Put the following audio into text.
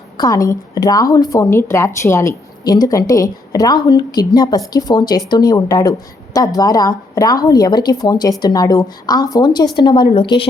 కానీ రాహుల్ ఫోన్ని ట్రాప్ చేయాలి. ఎందుకంటే రాహుల్ కిడ్నాపర్స్కి ఫోన్ చేస్తూనే ఉంటాడు. తద్వారా రాహుల్ ఎవరికి ఫోన్ చేస్తున్నాడు, ఆ ఫోన్ చేస్తున్న వాళ్ళు లొకేషన్.